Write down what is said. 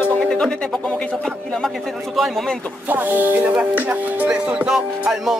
Con este doble tempo como que hizo fan y la magia se resultó al momento. Fan, y la magia resultó al momento.